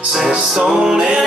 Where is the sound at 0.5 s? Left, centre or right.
Centre.